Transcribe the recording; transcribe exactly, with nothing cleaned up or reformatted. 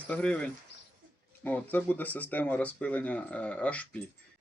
Гривень. От, це буде система розпилення е, H P.